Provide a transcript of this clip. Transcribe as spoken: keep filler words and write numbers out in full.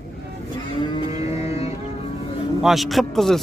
Mana shu qip-qizil.